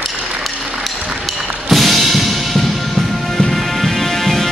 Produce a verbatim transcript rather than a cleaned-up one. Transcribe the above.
(no speech)